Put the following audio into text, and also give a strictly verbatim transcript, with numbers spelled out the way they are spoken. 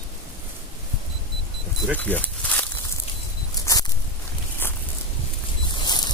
Tá por aqui, ó.